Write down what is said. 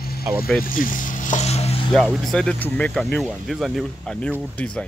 Our bed is. Yeah, we decided to make a new one. This is a new design.